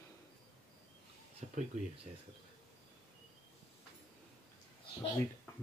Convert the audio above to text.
Sa poi kui sa sa.